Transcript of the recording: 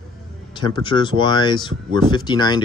Temperatures wise, we're 59